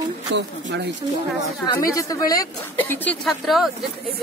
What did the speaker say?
ଆମେ ଯେତେବେଳେ କିଛି ଛାତ୍ର।